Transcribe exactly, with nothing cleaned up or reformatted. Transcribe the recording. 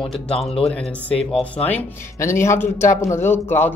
Want to download and then save offline, and then you have to tap on the little cloud.